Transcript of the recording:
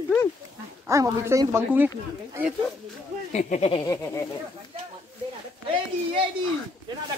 Ayo, mau bisa itu bangkungnya. Ayo tuh. Edi, Edi.